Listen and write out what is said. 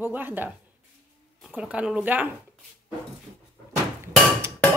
Vou guardar. Vou colocar no lugar.